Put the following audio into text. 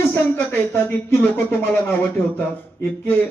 संकट येतात, इतकी लोक तुम्हाला नावं ठेवतात, इतके.